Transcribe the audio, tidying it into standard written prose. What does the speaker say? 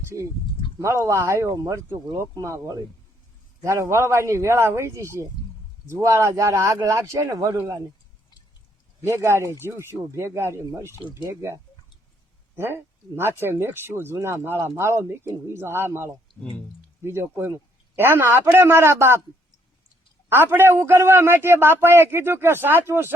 મળવા આવ્યો મરતું લોકમાં વળી. જયારે વળવાની વેળા વહી જશે, જુવાળા જયારે આગ લાગશે ને વડુલાને, ભેગા રે જીવશું, ભેગા રે મરશું, ભેગા હે માથે મેકશું જૂના માળા. માળો મેકીને હુઈ જાઓ, આ માળો બીજો કોઈ. એમ આપણે મારા બાપ આપણે ઉગરવા માટે બાપાએ કીધું કે સાચું.